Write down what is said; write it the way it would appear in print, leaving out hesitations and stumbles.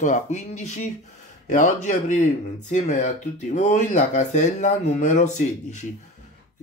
La 15 e oggi apriremo insieme a tutti voi la casella numero 16.